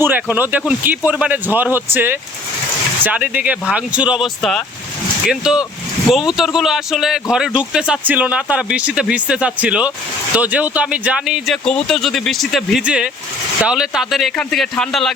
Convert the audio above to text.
এখনো দেখুন কি পরিমাণে ঝড় হচ্ছে, চারিদিকে ভাঙচুর অবস্থা। কিন্তু কবুতরগুলো আসলে ঘরে ঢুকতে চাচ্ছিল না, তারা বৃষ্টিতে ভিজতে চাচ্ছিল। তো যেহেতু আমি জানি যে কবুতর যদি বৃষ্টিতে ভিজে তাহলে তাদের এখান থেকে ঠান্ডা লাগে।